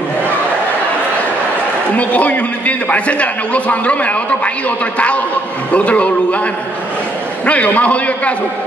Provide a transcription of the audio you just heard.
¿Cómo coño? No entiende. Parecen de la nebulosa Andrómeda, de otro país, de otro estado, de otro lugar. No, y lo más jodido del caso.